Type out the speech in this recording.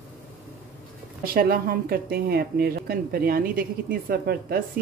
माशाल्लाह हम करते हैं अपने चिकन बिरयानी। देखिए कितनी ज़बरदस्त।